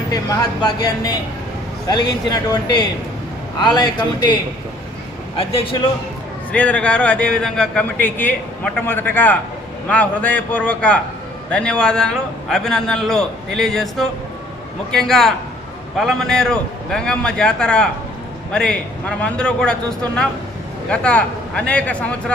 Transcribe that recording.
మహద్భాగ్యాన్ని కలిగించినటువంటి ఆలయ కమిటీ అధ్యక్షులు శ్రీధర్ గారు, అదేవిధంగా కమిటీకి మొట్టమొదటగా మా హృదయపూర్వక ధన్యవాదాలు, అభినందనలు తెలియజేస్తూ, ముఖ్యంగా పలమనేరు గంగమ్మ జాతర మరి మనమందరూ కూడా చూస్తున్నాం. గత అనేక సంవత్సరాలు.